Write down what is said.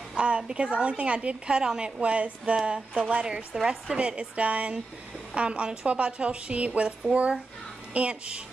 Because the only thing I did cut on it was the letters. The rest of it is done on a 12 by 12 sheet with a 4-inch.